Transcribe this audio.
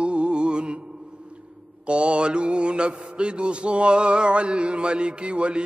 قالوا نفقد صواع الملك.